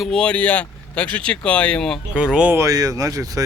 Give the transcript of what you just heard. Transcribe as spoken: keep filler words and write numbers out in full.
Григорія. Так що чекаємо. Корова є, значить, все.